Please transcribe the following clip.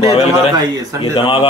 तो अवेल करें। ये धमाका।